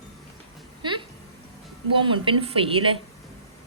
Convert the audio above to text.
หึ บวมเหมือนเป็นฝีเลย